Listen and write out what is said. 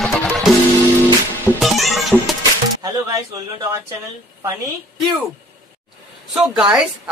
Hello guys, welcome to our channel Funny Tube. So guys,